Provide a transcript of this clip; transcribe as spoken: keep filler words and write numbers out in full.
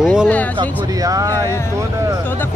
É, Cacuriá e toda... Toda.